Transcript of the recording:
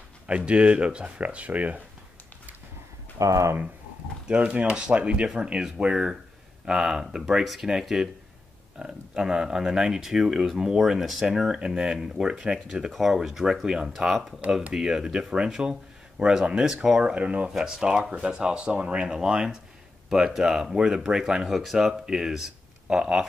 I did, oops, I forgot to show you. The other thing that was slightly different is where the brakes connected. On the 92, it was more in the center, and then where it connected to the car was directly on top of the differential. Whereas on this car, I don't know if that's stock or if that's how someone ran the lines, but where the brake line hooks up is off.